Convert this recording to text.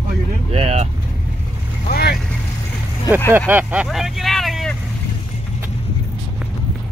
Oh, you did? Yeah. All right. We're gonna get out of here.